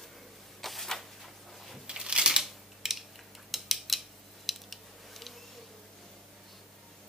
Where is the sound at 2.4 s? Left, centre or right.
Centre.